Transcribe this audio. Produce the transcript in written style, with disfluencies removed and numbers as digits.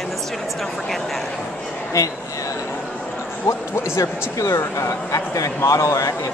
And the students don't forget that. And what is there a particular academic model or